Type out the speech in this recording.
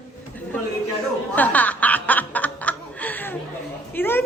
இது.